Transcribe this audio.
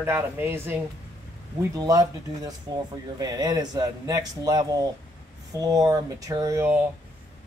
Out amazing. We'd love to do this floor for your van. It is a next level floor material.